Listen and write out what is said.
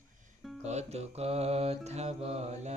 কত কথা বলা।